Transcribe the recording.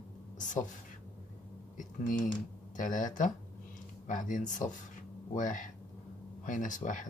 0 2 3، بعدين 0 1 -1.